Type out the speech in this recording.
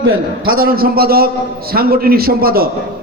সাধারণ সম্পাদক, সাংগঠনিক সম্পাদক।